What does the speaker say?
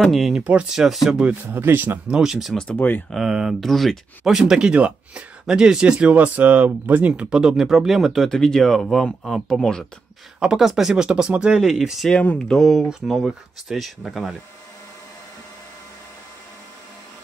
Не портися, все будет отлично. Научимся мы с тобой дружить. В общем, такие дела. Надеюсь, если у вас возникнут подобные проблемы, то это видео вам поможет. А пока спасибо, что посмотрели, и всем до новых встреч на канале.